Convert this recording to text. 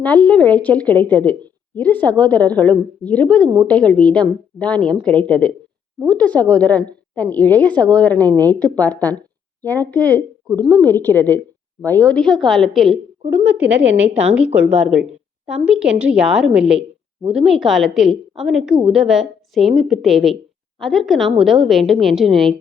நல்ல விளைச்சல் கிடைத்தது. இரு சகோதரர்களும் 20 மூட்டைகள் வீதம் தானியம் கிடைத்தது. மூத்த சகோதரன் தன் இளைய சகோதரனை நினைத்து பார்த்தான். எனக்கு குடும்பம் இருக்கிறது. வயோதிக காலத்தில் குடும்பத்தினர் என்னை தாங்கிக் கொள்வார்கள். தம்பிக்கென்று யாருமில்லை. முதுமை காலத்தில் அவனுக்கு உதவ சேமிப்பு தேவை. அதற்கு நாம் உதவ வேண்டும் என்று நினைத்தான்.